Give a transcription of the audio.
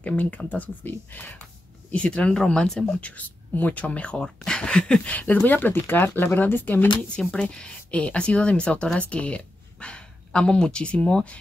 Que me encanta sufrir. Y si traen romance, muchos, mucho mejor. Les voy a platicar. La verdad es que Emily siempre ha sido de mis autoras que amo muchísimo.